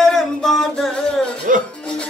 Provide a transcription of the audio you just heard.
Yerim bardır.